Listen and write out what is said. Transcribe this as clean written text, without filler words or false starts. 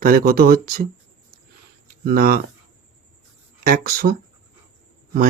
তাহলে কত হচ্ছে না 100।